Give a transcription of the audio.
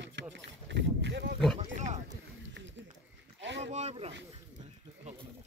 Alabay bura.